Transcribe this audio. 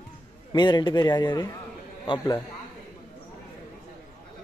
மீத ரெண்டு பேர் யார் யார் மாப்பிள்ள?